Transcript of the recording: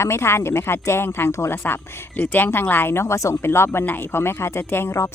ไม่ทันเดี๋ยวแม่ค้าแจ้งทางโทรศัพท์ หรือแจ้งทางไลน์เนาะว่าส่งเป็นรอบวันไหนเพราะแม่ค้าจะแจ้งรอบ